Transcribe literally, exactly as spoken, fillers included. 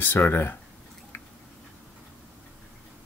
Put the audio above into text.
Sorta.